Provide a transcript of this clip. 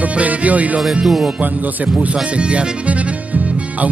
Sorprendió y lo detuvo cuando se puso a cestear.